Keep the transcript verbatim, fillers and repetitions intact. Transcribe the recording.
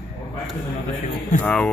А.